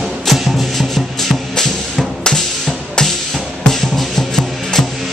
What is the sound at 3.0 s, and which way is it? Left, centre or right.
Music, centre.